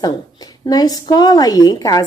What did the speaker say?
Na escola e em casa,